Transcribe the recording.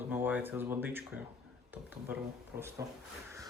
Змивається з водичкою, тобто беру просто.